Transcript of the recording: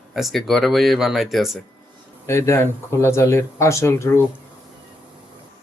আজকে ঘরে বইয়ে বানাইতে আছে। এই দেন খোলা জালির আসল রূপ।